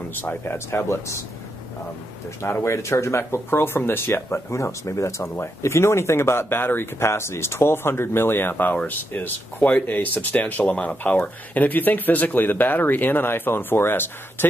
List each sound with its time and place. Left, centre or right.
0.1 s speech: left
2.4 s speech: left
5.6 s speech: left